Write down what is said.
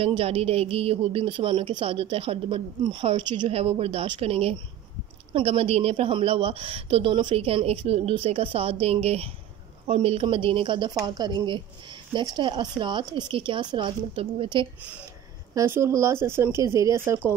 जंग जारी रहेगी। यहूद भी मुसलमानों के साथ जो है खर्च जो है वो बर्दाश्त करेंगे। अगर मदीने पर हमला हुआ तो दोनों फ़रीक़ैन एक दूसरे का साथ देंगे और मिलकर मदीने का दफ़ा करेंगे। नेक्स्ट है असरात। इसके क्या असरात मुरतब हुए थे? रसूलुल्लाह सल्लल्लाहु अलैहि वसल्लम के ज़ेर असर।